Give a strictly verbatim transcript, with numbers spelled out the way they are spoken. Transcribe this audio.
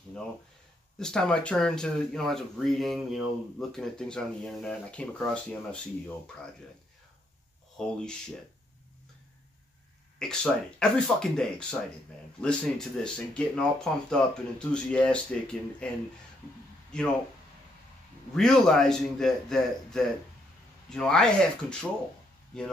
You know, this time I turned to, you know, as I was reading, you know, looking at things on the internet, and I came across the M F C E O project. Holy shit. Excited. Every fucking day excited, man. Listening to this and getting all pumped up and enthusiastic and, and you know, realizing that, that, that, you know, I have control. You know.